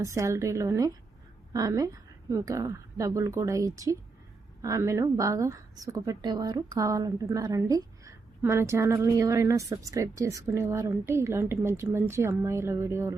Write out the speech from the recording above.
శాలరీలోనే ఆమె ఇంకా డబ్బులు కూడా ఇచ్చి ఆమెను బాగా సుఖపెట్టేవారు కావాలంటున్నారండి. మన ఛానల్ని ఎవరైనా సబ్స్క్రైబ్ చేసుకునేవారు ఉంటే ఇలాంటి మంచి మంచి అమ్మాయిల వీడియోలు.